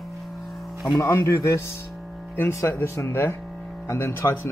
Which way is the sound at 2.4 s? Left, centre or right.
Left.